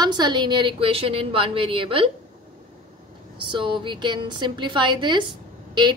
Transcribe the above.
Becomes a linear equation in one variable. So we can simplify this. 8